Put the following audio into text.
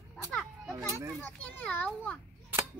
Papá, papá, esto no tiene agua.